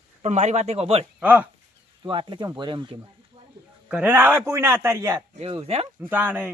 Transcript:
પણ મારી વાત એક હોભળ. હા. તું આટલે કેમ ભરે એમ કેમ? ઘરે ના આવે કોઈ ના અત્યારે યાર. એવું છે એમ? તાણે.